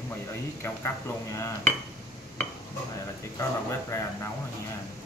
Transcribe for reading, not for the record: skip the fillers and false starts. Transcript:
Mì Ý cao cấp luôn nha. Cái này là chỉ có là bếp ra nấu thôi nha.